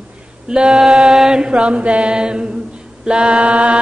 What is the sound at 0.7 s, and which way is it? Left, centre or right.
Chant, centre.